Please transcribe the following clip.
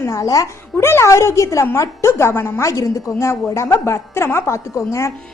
உடல் ஆரோக்கியத்துல மட்டும் கவனமா இருந்துக்கோங்க. உடம்ப பத்திரமா பாத்துக்கோங்க.